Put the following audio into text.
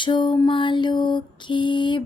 মা Lakshmi.